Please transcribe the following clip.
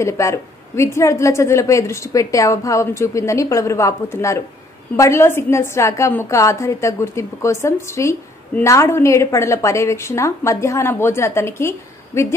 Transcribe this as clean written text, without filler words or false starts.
తెలిపారు. విద్యార్థుల చదువులపై దృష్టి పెట్టే అవభావం చూపిందని పలువురు వాపోతున్నారు. బడిలో సిగ్నల్స్ రాక ముఖ ఆధారిత గుర్తింపు కోసం శ్రీ నాడు నేడు పనుల పర్యవేక్షణ, మధ్యాహ్న భోజన తనిఖీ,